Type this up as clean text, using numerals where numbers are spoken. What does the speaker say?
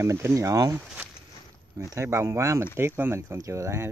Mình tính nhổ, mình thấy bông quá, mình tiếc quá, mình còn chừa lại.